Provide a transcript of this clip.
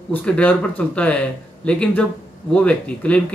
उसके ड्राइवर पर चलता है, लेकिन जब वो व्यक्ति क्लेम के